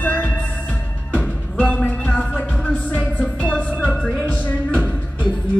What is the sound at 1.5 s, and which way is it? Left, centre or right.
Music, left.